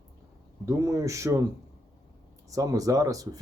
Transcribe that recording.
Думаю, що саме зараз у